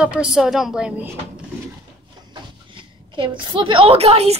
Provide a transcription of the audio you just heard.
Upper, so don't blame me. Okay, let's flip it. Oh god, he's